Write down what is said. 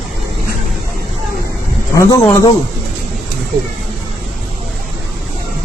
Wanatoka, wanatoka.